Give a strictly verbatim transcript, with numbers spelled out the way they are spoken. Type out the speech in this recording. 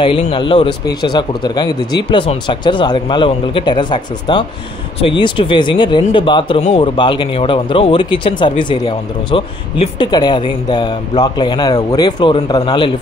டைலிங் நல்ல ஒரு ஸ்பேஷியஸாக கொடுத்துருக்காங்க. இது G plus one structures. அதுக்கு மேலே உங்களுக்கு டெரஸ் ஆக்சஸ் தான். So east facing, ரெண்டு பாத்ரூமும் ஒரு பால்கனியோட வந்துடும். ஒரு kitchen service area வந்துடும். ஸோ லிஃப்ட் கிடையாது இந்த பிளாக்ல, ஏன்னா ஒரே ஃப்ளோருன்றதுனால லிஃப்ட்.